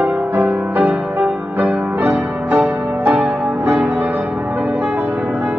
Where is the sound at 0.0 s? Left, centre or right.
Right.